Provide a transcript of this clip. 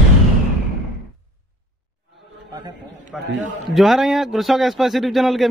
ଜୁହାର ଆଜ୍ଞା, କୃଷକ ଏକ୍ସପ୍ରେସ ୟୁଟ୍ୟୁବ୍ ଚ୍ୟାନେଲକେ।